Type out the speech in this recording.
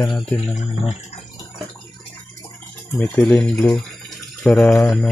Natin ng methylene blue para.